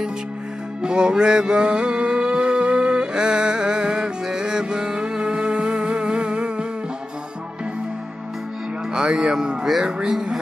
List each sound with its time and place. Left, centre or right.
0.8 s music: right
8.9 s speech: centre